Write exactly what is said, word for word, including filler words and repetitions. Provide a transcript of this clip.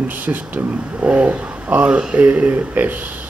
System, or R A A S.